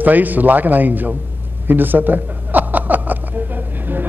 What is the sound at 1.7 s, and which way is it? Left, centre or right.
Chuckle, right.